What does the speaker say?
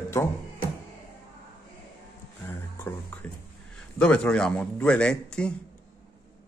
Eccolo qui, dove troviamo due letti.